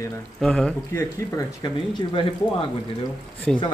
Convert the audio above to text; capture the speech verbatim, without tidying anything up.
Né? Aham. Porque aqui praticamente ele vai repor água, entendeu? Sim. Se ela